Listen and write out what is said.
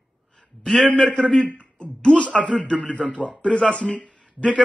Bien, mercredi 12 avril 2023, président Assimi, décret.